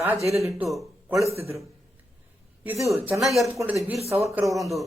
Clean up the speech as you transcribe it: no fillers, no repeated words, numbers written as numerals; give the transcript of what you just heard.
ಆ ಜೈಲಲ್ಲಿಟ್ಟು ಕೊಳಿಸ್ತಿದ್ರು. ಇದು ಚೆನ್ನಾಗಿ ಅರ್ಥಕೊಂಡಿದ್ದ ವೀರ್ ಸಾವರ್ಕರ್ ಅವರೊಂದು.